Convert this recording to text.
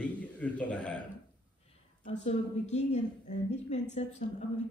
Utav det här? Also wir gingen nicht mehr ins Selbstvertrauen, aber wir